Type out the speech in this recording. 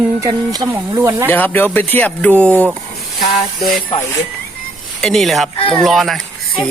จนสมองรวนแล้ว เดี๋ยวครับ เดี๋ยวไปเทียบดู ถ้าด้วยไฟดิ ไอ้นี่เลยครับวงล้อนะสี